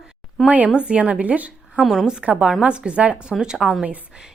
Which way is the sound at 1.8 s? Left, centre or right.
Centre.